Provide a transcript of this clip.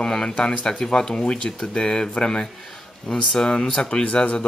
Momentan este activat un widget de vreme, însă nu se actualizează.